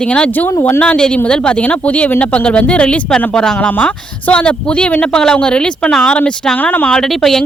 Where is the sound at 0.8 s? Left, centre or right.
Left.